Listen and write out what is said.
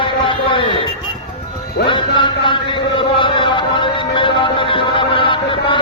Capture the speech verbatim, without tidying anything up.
কাজ করে। ওয়েস্টার্ন কান্ট্রিগুলো তোমাদের অর্থনৈতিক মেরুদণ্ডকে সোজা করে রাখতে পারবে।